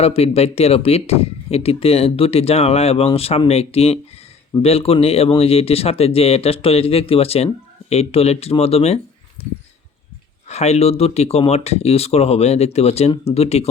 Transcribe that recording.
12 feet by 13 fit. এটিতে দুটি জানালা এবং সামনে একটি ব্যালকনি এবং এই যে এটির সাথে যে অ্যাটাচ টয়লেট দেখতে পাচ্ছেন, এই টয়লেটটির মাধ্যমে হাইলো দুটি কমোড ইউজ করা হবে। দেখতে পাচ্ছেন দুটি।